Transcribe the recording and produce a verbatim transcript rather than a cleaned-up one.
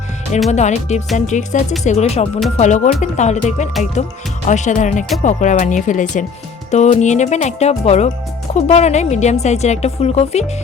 এর মধ্যে অনেক tips and tricks আছে, সেগুলো সম্পূর্ণ ফলো করবেন, তাহলে দেখবেন একদম অসাধারণ একটা পকোড়া বানিয়ে ফেলেছেন। তো নিয়ে নেবেন একটা বড়, খুব বড় নয়, মিডিয়াম সাইজের একটা ফুলকপি।